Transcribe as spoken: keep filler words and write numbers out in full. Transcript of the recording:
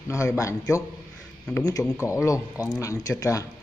Nó hơi bạn chút, đúng chuẩn cổ luôn, còn nặng chịch ra.